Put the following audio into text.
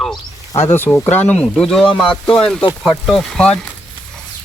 આ તો છોકરાનું મોઢું જોવા માંગતો હોય ને તો ફટોફટ.